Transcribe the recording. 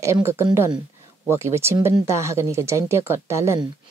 Em ka kyndon wa kiwa chimbynta ha kani ka Jaintia Got Talent.